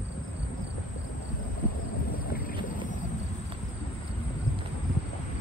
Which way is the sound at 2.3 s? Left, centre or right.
Left.